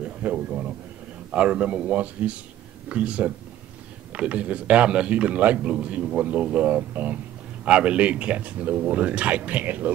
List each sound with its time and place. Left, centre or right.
0.0 s a man's voice: right